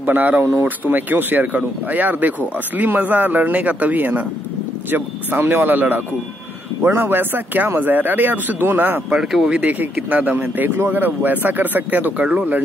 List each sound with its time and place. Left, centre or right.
0.0 s speech: right
5.4 s speech: right
9.2 s speech: centre
9.6 s speech: right